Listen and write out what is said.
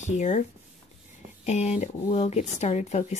Here, and we'll get started focusing.